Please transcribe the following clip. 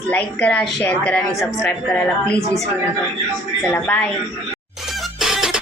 Like करा, share करा आणि सबस्क्राईब करायला प्लीज विसरू नका. चला, बाय.